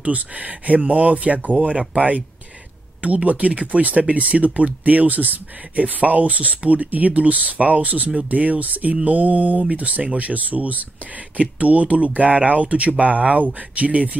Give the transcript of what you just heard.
Remove agora, Pai, tudo aquilo que foi estabelecido por deuses falsos, por ídolos falsos, meu Deus, em nome do Senhor Jesus. Que todo lugar alto de Baal, de Levi.